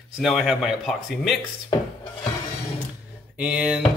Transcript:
So now I have my epoxy mixed, and